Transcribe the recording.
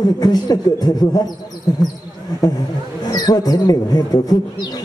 कृष्णको दरबार। म धन्य भएँ प्रभु।